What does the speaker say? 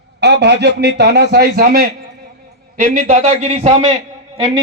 આ ભાજપની તાનાશાહી સામે, એમની દાદાગીરી સામે, એમની